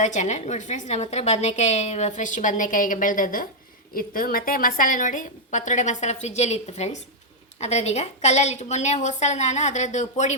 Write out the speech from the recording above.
Channel ನೋಡಿ friends, ನಮ್ಮ ಹತ್ರ ಬದನೆಕಾಯಿ, ಫ್ರೆಶ್ ಬದನೆಕಾಯಿಗೆ ಬೆಳೆದದ್ದು ಇತ್ತು. ಮತ್ತು ಮಸಾಲೆ ನೋಡಿ, ಪತ್ರೊಡೆ ಮಸಾಲೆ ಫ್ರಿಜ್ಜಲ್ಲಿ ಇತ್ತು ಫ್ರೆಂಡ್ಸ್. ಅದರದ್ದೀಗ ಕಲ್ಲಲ್ಲಿ ಇಟ್ಟು ಮೊನ್ನೆ ಹೋದ ಸಲ ನಾನು ಅದರದ್ದು ಪೋಡಿ.